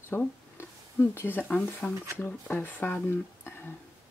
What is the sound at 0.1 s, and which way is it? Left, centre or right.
Speech, left.